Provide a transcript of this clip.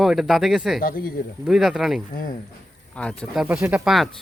ও, এটা দাঁতে গেছে? দাঁতে গেছে এটা। দুই দাঁত রানিং। হুম। আচ্ছা, তারপর সেটা 5।